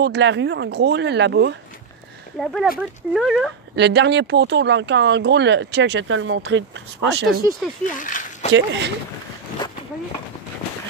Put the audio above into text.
De la rue, en gros, là-bas. Là-bas, là-bas, là, là. Le dernier poteau, là, en gros, le check, je vais te le montrer. C'est pas Ah, je te suis, je te suis, hein. Ok. Vas-y.